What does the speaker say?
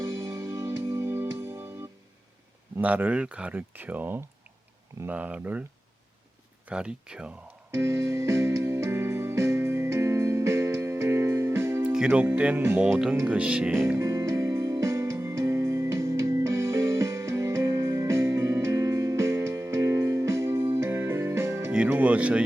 나를 가리켜, 나를 가리켜. 기록된 모든 것이 이루어져야.